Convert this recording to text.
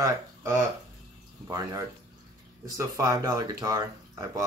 Alright, Barnyard. This is a $5 guitar I bought.